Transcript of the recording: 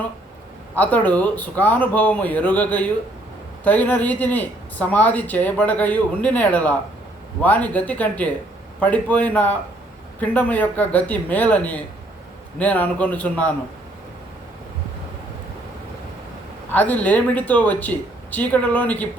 అతడు సుఖానుభవము ఎరుగకయు తగిన రీతిని సమాధి చేయబడకయు ఉండిన యెడల వాని గతి కంటే పడిపోయిన పిండము యొక్క గతి మేలని నేను అనుకొనుచున్నాను. అది లేమిడితో వచ్చి చీకటిలోనికి.